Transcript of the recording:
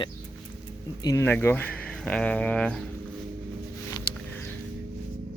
Innego.